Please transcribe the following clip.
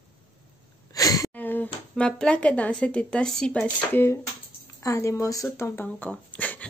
Ma plaque est dans cet état-ci parce que... Ah, les morceaux tombent encore.